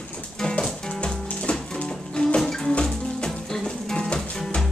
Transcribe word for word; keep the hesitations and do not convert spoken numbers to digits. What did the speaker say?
(no speech)